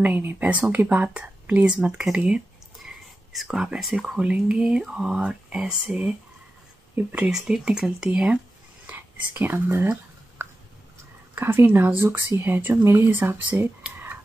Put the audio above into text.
नहीं नहीं, पैसों की बात प्लीज़ मत करिए। इसको आप ऐसे खोलेंगे और ऐसे ये ब्रेसलेट निकलती है। इसके अंदर काफ़ी नाजुक सी है, जो मेरे हिसाब से।